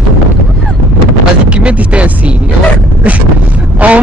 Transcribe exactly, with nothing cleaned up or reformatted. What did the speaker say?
Basicamente isto é assim. Eu... Há um